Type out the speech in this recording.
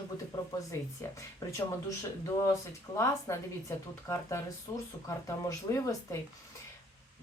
Бути пропозиція. Причому дуже досить класна. Дивіться, тут карта ресурсу, карта можливостей.